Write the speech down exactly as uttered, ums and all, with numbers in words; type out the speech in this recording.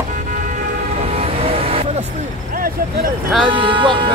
فلسطين. هذه الوقفة.